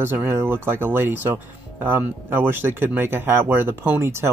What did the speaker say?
Doesn't really look like a lady, so I wish they could make a hat where the ponytail